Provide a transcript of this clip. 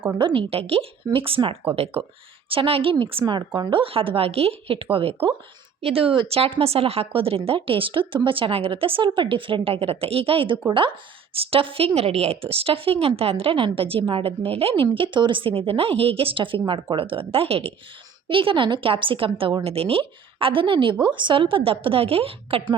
ಹಾಕ್ಕೊಂಡು ನೀಟಾಗಿ ಮಿಕ್ಸ್ ಮಾಡ್ಕೋಬೇಕು. ಚೆನ್ನಾಗಿ ಮಿಕ್ಸ್ ಮಾಡಿಕೊಂಡು ಹದವಾಗಿ ಇಟ್ಕೋಬೇಕು. ಇದು ಚಾಟ್ ಮಸಾಲ ಹಾಕೋದ್ರಿಂದ ಟೇಸ್ಟು ತುಂಬ ಚೆನ್ನಾಗಿರುತ್ತೆ, ಸ್ವಲ್ಪ ಡಿಫ್ರೆಂಟಾಗಿರುತ್ತೆ. ಈಗ ಇದು ಕೂಡ ಸ್ಟಫಿಂಗ್ ರೆಡಿ ಆಯಿತು. ಸ್ಟಫಿಂಗ್ ಅಂತ ಅಂದರೆ ನಾನು ಬಜ್ಜಿ ಮಾಡಿದ್ಮೇಲೆ ನಿಮಗೆ ತೋರಿಸ್ತೀನಿ ಇದನ್ನು ಹೇಗೆ ಸ್ಟಫಿಂಗ್ ಮಾಡ್ಕೊಳ್ಳೋದು ಅಂತ ಹೇಳಿ. ಈಗ ನಾನು ಕ್ಯಾಪ್ಸಿಕಮ್ ತೊಗೊಂಡಿದ್ದೀನಿ. ಅದನ್ನು ನೀವು ಸ್ವಲ್ಪ ದಪ್ಪದಾಗೆ ಕಟ್.